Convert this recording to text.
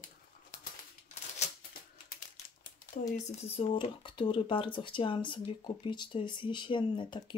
To jest wzór, który bardzo chciałam sobie kupić. To jest jesienny taki